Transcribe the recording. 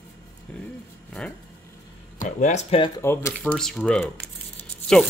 Okay. All right. All right, last pack of the first row. So